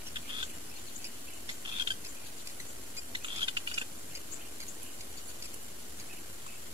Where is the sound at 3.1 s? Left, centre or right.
Centre.